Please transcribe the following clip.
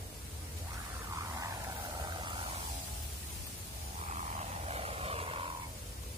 (no speech)